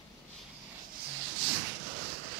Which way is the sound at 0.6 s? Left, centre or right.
Right.